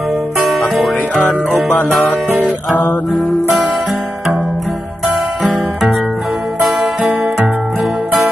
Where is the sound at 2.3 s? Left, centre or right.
Right.